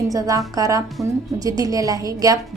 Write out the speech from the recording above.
इंचाचा आकार आपण म्हणजे दिलेला आहे गॅप.